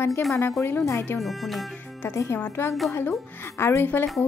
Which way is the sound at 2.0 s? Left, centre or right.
Left.